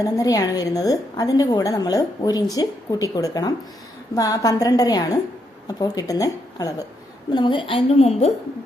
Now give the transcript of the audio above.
11.5 വരുന്നത്. അതിന്റെ കൂടെ നമ്മൾ 1 ഇഞ്ച് കൂട്ടി കൊടുക്കണം. 12.5 അപ്പോൾ കിട്ടുന്ന അളവ്. അപ്പം നമുക്ക് അതിന് മുമ്പ്